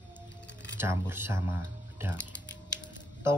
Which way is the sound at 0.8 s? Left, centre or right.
Centre.